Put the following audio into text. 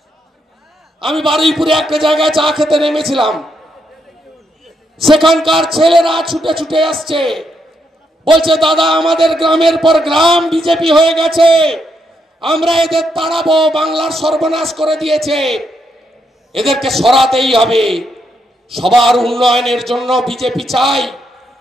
আমি বারুইপুরে একটা জায়গায় চা খেতে নেমেছিলাম, সেখানকার ছেলেরা ছুটে ছুটে আসছে, বলছে দাদা আমাদের গ্রামের পর গ্রাম বিজেপি হয়ে গেছে, আমরা এদের তাড়াবো, বাংলার সর্বনাশ করে দিয়েছে, এদেরকে সরাতেই হবে, সবার উন্নয়নের জন্য বিজেপি চাই।